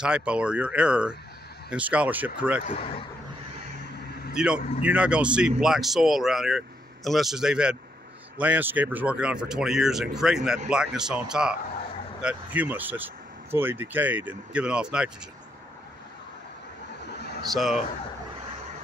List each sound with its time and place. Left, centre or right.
0.0 s speech: centre
2.6 s speech: left
4.4 s speech: centre
17.5 s speech: centre